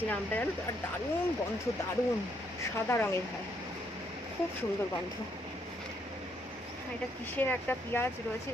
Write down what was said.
আমটা জানো তো, আর দারুণ গন্ধ, দারুণ সাদা রঙের হয়, খুব সুন্দর গন্ধ। এটা কিসের একটা পেঁয়াজ রয়েছে।